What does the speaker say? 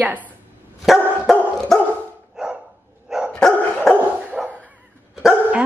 Yes.